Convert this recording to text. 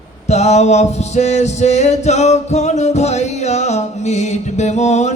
তাওয়াফ শেষে যখন ভাইয়া মিটবে মন।